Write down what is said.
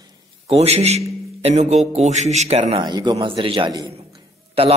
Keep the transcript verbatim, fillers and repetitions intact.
कोशिश अमिक गो कोशिश करना, यह गो मसदर जाली अमिक।